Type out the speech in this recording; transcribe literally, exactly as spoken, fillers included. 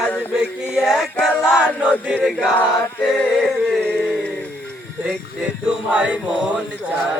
আসবে কি একলা নদীর ঘাটে, দেখতে তোমায় মন চায়।